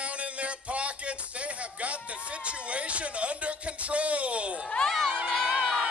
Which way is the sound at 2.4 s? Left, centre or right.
Right.